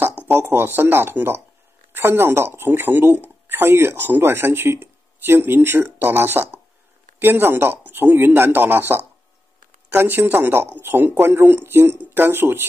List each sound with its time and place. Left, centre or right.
0.3 s speech: right